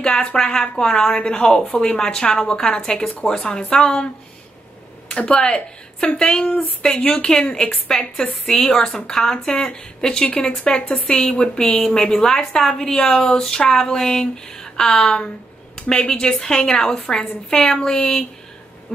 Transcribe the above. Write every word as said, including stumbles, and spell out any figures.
Guys what I have going on, and then hopefully my channel will kind of take its course on its own. But some things that you can expect to see, or some content that you can expect to see, would be maybe lifestyle videos, traveling, um, maybe just hanging out with friends and family,